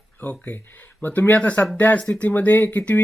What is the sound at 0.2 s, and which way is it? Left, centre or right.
Speech, left.